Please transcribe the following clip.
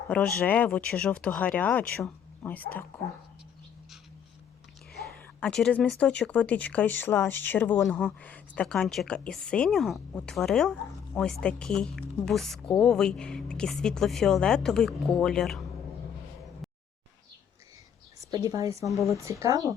Рожеву чи жовто-гарячу, ось таку. А через місточок водичка йшла з червоного стаканчика і синього, утворила ось такий бусковий, такий світло-фіолетовий колір. Сподіваюсь, вам було цікаво.